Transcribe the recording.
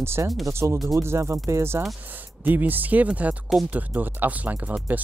Zijn, dat ze onder de hoede zijn van PSA. Die winstgevendheid komt er door het afslanken van het